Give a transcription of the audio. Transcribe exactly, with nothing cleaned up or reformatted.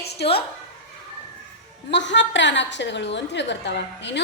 Next ಮಹಾಪ್ರಾಣಾಕ್ಷರಗಳು ಅಂತ ಹೇಳಿ ಬರ್ತಾವ. ಏನು?